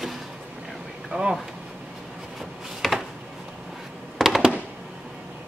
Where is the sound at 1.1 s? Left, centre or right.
Right.